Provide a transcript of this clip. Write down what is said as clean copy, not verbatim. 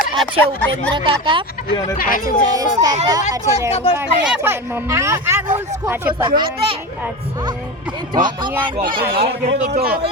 આ છે ઉપેન્દ્ર કાકા, આ છે જયેશ કાકા, આ છે રેણુકા આંટી, આ છે મારી મમ્મી, આ છે પદ્મા આંટી, આ છે નિધિ આંટી, આ છે અંકિત કાકા.